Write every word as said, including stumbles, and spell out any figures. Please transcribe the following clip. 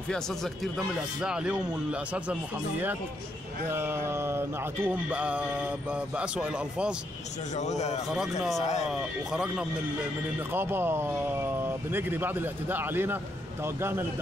في أساتذة كتير تم الاعتداء عليهم، والاساتذه المحاميات آه، نعتوهم بأ- بأ- بأسوأ الألفاظ، وخرجنا وخرجنا من ال- من النقابة بنجري بعد الاعتداء علينا، توجهنا.